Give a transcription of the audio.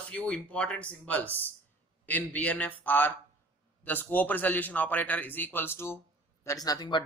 Few important symbols in BNF are the scope resolution operator is equals to, that is nothing but